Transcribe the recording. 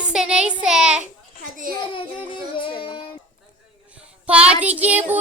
Neyse neyse. Hadi yanımıza oturalım. Part 2.